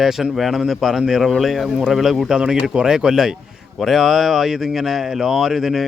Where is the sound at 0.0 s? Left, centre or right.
Centre.